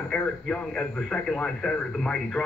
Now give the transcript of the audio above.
Eric Young as the second-line center is the mighty.